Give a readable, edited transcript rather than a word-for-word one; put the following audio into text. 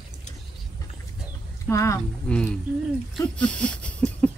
Wow. Ừ.